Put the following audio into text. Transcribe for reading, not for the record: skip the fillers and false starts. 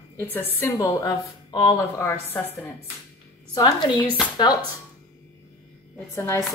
It's a symbol of all of our sustenance. So I'm going to use spelt. It's a nice